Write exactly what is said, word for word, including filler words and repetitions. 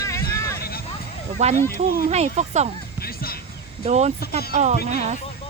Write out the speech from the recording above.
วันทุ่มให้ฟกส่อง โดนสกัดออกนะคะ